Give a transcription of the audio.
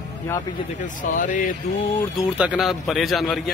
यहाँ पे ये देखें सारे दूर दूर तक ना बड़े जानवर ही हैं।